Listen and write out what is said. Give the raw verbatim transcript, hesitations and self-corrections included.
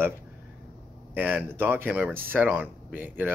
And the dog came over and sat on me, you know.